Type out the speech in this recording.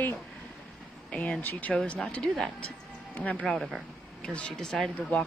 And she chose not to do that. And I'm proud of her because she decided to walk.